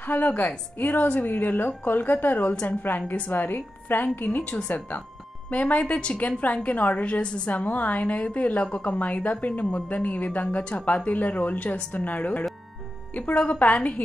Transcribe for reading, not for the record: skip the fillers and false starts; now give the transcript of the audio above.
Hello guys, ఈరోజు వీడియోలో Kolkata roles and frankies వారి ఫ్రాంకీని చూసేద్దాం. మేమైతే చికెన్ ఫ్రాంకీని ఆర్డర్ చేసేసాము. ఆయన అయితే ఇలా ఒక మైదా పిండి ముద్దని ఈ విధంగా చపాతీలో రోల్ చేస్తున్నాడు. ఇప్పుడు ఒక ప్యాన్